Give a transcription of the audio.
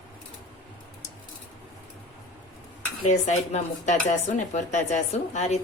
આપણે સાઈડમાં મૂકતા જાશું ને ભરતા જાશું આ રીતે.